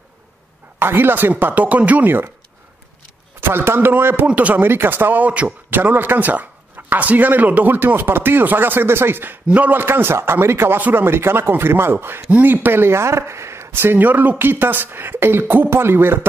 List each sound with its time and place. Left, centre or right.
0.7 s speech: right
1.4 s a man's voice: right
3.3 s a man's voice: right
4.3 s speech: right
4.6 s a man's voice: right
9.5 s speech: right
9.8 s speech: right
10.8 s a man's voice: right
11.1 s speech: right
12.3 s speech: right
13.9 s a man's voice: right